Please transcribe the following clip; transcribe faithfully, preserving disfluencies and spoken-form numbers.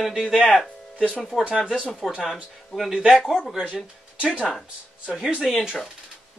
Gonna do that, this one four times, this one four times. We're gonna do that chord progression two times. So here's the intro.